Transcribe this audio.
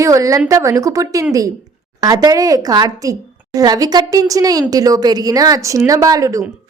ఒళ్ళంతా వణుకు పుట్టింది. అతడే కార్తీక్. రవి కట్టించిన ఇంటిలో పెరిగిన ఆ చిన్న బాలుడు.